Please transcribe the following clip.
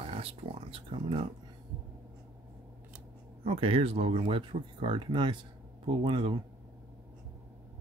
Last one's coming up. Okay, here's Logan Webb's rookie card. Nice. Pull one of them.